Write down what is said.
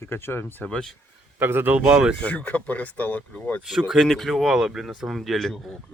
Качаємося, бач. Так задолбалися. Щука перестала клювати. Щука і не клювала, блін, на самом деле. Чого?